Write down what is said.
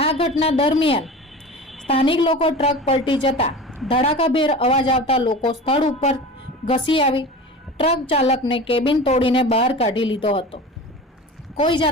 આ ઘટના દરમિયાન સ્થાનિક લોકો ટ્રક પલટી જતા ધડાકાભેર અવાજ આવતા લોકો સ્થળ ઉપર ઘસી આવી ટ્રક ચાલકને કેબિન તોડીને બહાર કાઢી લીધો હતો. કોઈ.